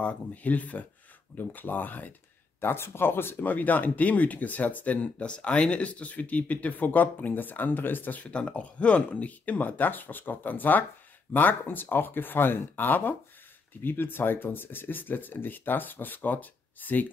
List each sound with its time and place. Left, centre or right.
0.0 s speech: left